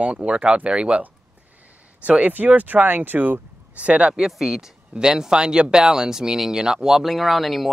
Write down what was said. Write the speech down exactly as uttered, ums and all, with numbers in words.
Won't work out very well. So if you're trying to set up your feet, then find your balance, meaning you're not wobbling around anymore.